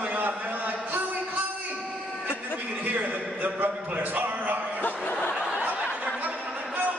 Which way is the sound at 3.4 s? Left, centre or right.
Right.